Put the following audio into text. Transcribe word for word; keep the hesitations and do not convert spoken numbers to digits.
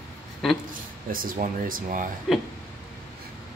This is one reason why.